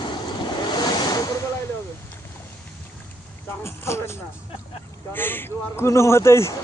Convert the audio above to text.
কোনো মতেই।